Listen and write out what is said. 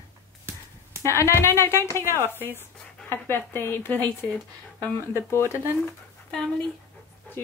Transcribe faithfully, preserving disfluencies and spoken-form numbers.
No, no, no, no, don't take that off, please. Happy birthday, belated, from the Borderland family.